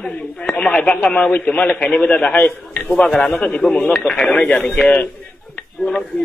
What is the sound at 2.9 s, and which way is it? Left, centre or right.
Speech, centre.